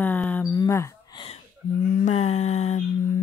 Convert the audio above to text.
Mama. Mama.